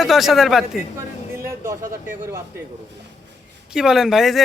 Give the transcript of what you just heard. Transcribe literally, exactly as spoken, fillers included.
দশ হাজার বাড়তি। করে নিলে দশ হাজার টাকা করে বাড়তি এই গরুগুলো। কি বলেন ভাই, এই যে।